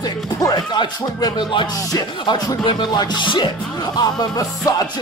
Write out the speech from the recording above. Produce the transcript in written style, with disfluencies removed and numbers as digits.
Prick. I treat women like shit. I treat women like shit. I'm a misogynist.